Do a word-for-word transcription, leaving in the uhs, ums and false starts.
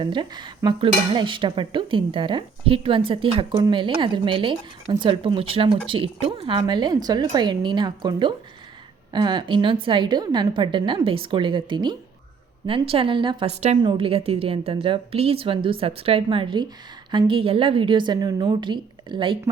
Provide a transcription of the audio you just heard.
ಅಂತಂದ್ರೆ ಮಕ್ಕಳು ಬಹಳ ಇಷ್ಟಪಟ್ಟು ತಿಂತಾರೆ. ಹಿಟ್ಟು ಒಂದು ಸತಿ ಹಾಕ್ಕೊಂಡ್ಮೇಲೆ ಅದ್ರ ಮೇಲೆ ಒಂದು ಸ್ವಲ್ಪ ಮುಚ್ಚಳ ಮುಚ್ಚಿ ಇಟ್ಟು ಆಮೇಲೆ ಒಂದು ಸ್ವಲ್ಪ ಎಣ್ಣೆನ ಹಾಕ್ಕೊಂಡು ಇನ್ನೊಂದು ಸೈಡು ನಾನು ಪಡ್ಡನ್ನು ಬೇಯಿಸ್ಕೊಳ್ಳಿಗತ್ತೀನಿ. ನನ್ನ ಚಾನಲ್ನ ಫಸ್ಟ್ ಟೈಮ್ ನೋಡ್ಲಿಕತ್ತಿದ್ರಿ ಅಂತಂದ್ರೆ ಪ್ಲೀಸ್ ಒಂದು ಸಬ್ಸ್ಕ್ರೈಬ್ ಮಾಡಿರಿ. ಹಾಗೆ ಎಲ್ಲ ವೀಡಿಯೋಸನ್ನು ನೋಡಿರಿ, ಲೈಕ್.